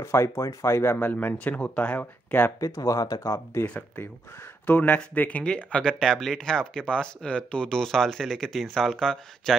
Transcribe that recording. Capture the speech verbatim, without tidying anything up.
Five point five M L mention होता है cap पे, तो वहाँ तक आप दे सकते हो। तो नेक्स्ट देखेंगे, अगर टैबलेट है आपके पास तो दो साल से लेकर तीन साल का चाइल्ड।